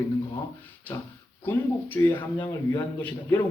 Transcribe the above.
있는 거. 자, 군국주의 함양을 위한 것이다. 여러분.